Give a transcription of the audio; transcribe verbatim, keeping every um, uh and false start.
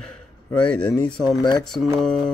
Right, the Nissan Maxima.